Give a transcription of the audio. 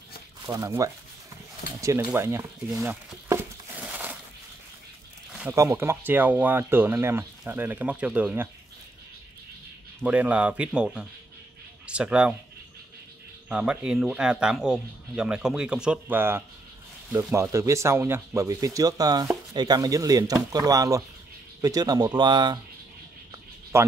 Con này cũng vậy, trên này cũng vậy nha, y như nhau. Nó có một cái móc treo tường anh em này. Đây là cái móc treo tường nha. Model là Fit 1 Surround, made in USA 8 ohm. Dòng này không có ghi công suất và được mở từ phía sau nha, bởi vì phía trước e căng nó dính liền trong cái loa luôn. Phía trước là một loa toàn.